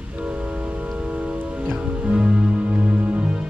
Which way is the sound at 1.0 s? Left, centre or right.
Right.